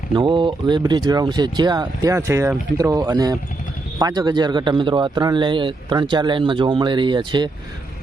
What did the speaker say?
નવો weighbridge ground છે ત્યાં છે મિત્રો. અને 5,000 કટ્ટા મિત્રો આ ત્રણ લાઈન, ત્રણ ચાર લાઇનમાં જોવા મળી રહ્યા છે.